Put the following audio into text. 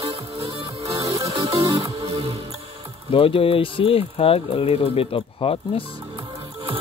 The audio IC had a little bit of hotness.